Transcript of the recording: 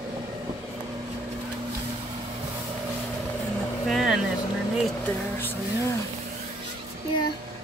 And the fan is underneath there, so yeah. Yeah.